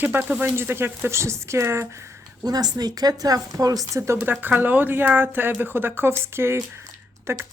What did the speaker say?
Chyba to będzie tak jak te wszystkie u nas Naked, a w Polsce Dobra Kaloria, te Ewy Chodakowskiej. Tak.